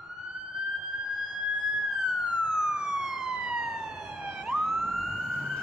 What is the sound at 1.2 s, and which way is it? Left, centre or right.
Emergency vehicle, centre.